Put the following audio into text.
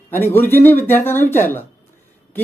आणि गुरुजींनी विद्यार्थ्यांना विचारलं.